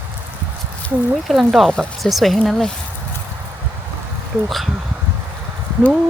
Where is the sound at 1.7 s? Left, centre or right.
Centre.